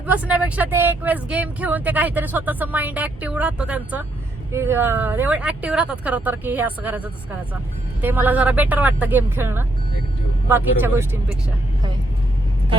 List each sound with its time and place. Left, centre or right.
0.0 s speech: centre